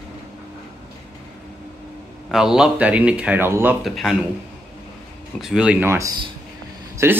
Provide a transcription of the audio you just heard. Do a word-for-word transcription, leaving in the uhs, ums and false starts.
I love that indicator. I love the panel. Looks really nice. So this